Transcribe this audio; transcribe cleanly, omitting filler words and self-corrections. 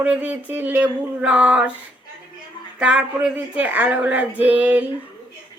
দিয়েছি লেবুর রস, তারপরে দিয়েছি aloe vera gel.